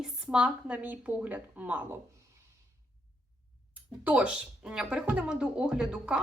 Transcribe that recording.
Смак, на мій погляд, мало. Тож, переходимо до огляду.